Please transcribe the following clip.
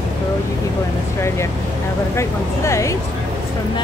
For all you people in Australia. I've got a great one today. It's from